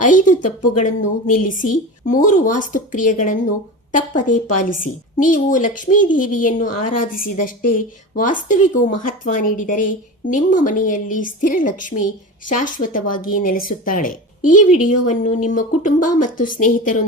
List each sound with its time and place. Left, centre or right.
0.0 s a woman's voice: left
16.0 s a woman's voice: left
16.4 s a woman's voice: left